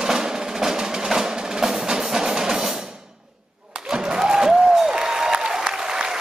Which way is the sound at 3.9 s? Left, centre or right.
Right.